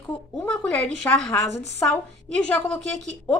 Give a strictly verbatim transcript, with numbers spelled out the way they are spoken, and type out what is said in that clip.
Uma colher de chá rasa de sal e eu já coloquei aqui o